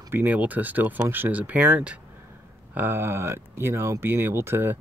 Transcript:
Being able to still function as a parent, being able to